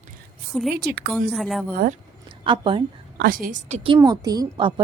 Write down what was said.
फुले चिटकवून झाल्यावर आपण असे स्टिकी मोती वापर.